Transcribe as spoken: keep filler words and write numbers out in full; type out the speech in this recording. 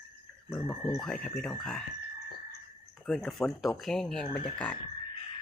เบิ่งบักฮุงข่อยค่ะพี่น้องค่ะ เกินกับฝนตกแห้งแห้งบรรยากาศ